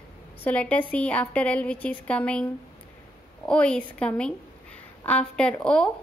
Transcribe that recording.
So let us see after L which is coming. O is coming. After O,